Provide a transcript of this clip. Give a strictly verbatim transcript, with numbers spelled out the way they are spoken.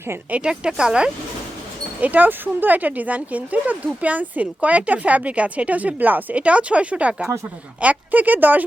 এটা একটা কালার, এটাও সুন্দর একটা ডিজাইন কিন্তু, এটা ধুপিয়ান সিল্ক, কয়েকটা ফ্যাব্রিক আছে। এটা হচ্ছে ব্লাউজ, এটাও ছয়শো টাকা। ছয়শো টাকা। এক থেকে দশ।